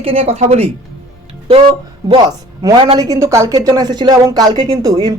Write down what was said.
নিয়ে কথা বলি তো বস, ময়ান আলী কিন্তু কালকের জন্য এসেছিল এবং কালকে কিন্তু